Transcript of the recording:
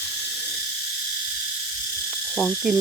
ของกิน